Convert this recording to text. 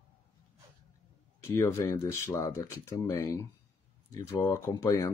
Aqui eu venho deste lado aqui também e vou acompanhando.